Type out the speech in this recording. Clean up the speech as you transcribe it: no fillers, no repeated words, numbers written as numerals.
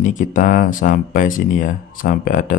Ini kita sampai sini ya, sampai ada